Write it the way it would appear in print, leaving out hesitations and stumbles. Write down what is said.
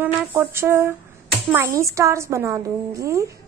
मैं कुछ smiley stars बना दूंगी।